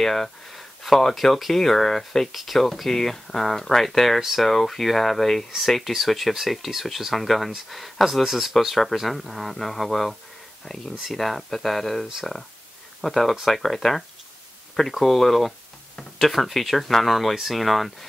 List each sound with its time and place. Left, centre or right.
0.0 s speech: centre